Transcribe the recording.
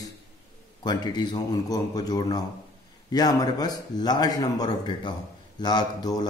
Quantities हो उनको हमको जोड़ना हो, या हमारे पास large number of data हो, लाख, 2 लाख।